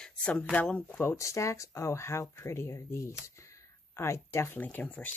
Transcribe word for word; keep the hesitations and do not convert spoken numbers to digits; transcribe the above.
Some vellum quote stacks. Oh, how pretty are these? I definitely can foresee.